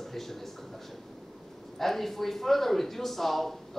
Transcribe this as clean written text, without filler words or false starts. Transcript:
Dissipationless conduction. And if we further reduce our